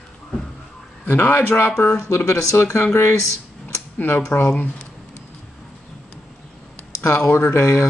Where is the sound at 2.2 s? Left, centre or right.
Left.